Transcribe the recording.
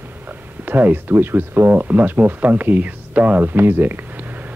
taste, which was for a much more funky style of music.